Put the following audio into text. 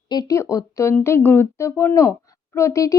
এটি অত্যন্তই গুরুত্বপূর্ণ। প্রতিটি।